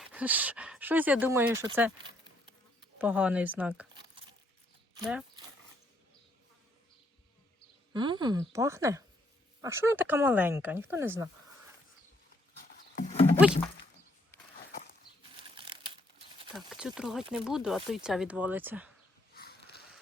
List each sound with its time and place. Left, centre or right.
0.0 s speech: centre
7.9 s speech: centre
12.7 s a sound: left
15.4 s crumpling: centre
16.6 s speech: centre
19.3 s a sound: left